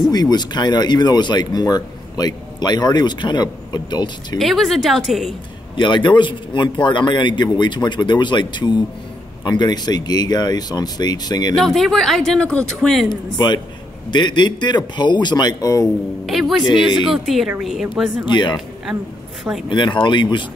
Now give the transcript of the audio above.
Movie was kind of, even though it was like more like lighthearted, it was kind of adult too. It was adulty. Yeah, like there was one part, I'm not going to give away too much, but there was like two, I'm going to say gay guys on stage singing. No, they were identical twins. But they did a pose. I'm like, oh. It was musical theater-y. It wasn't like I'm flaming. And then Harley was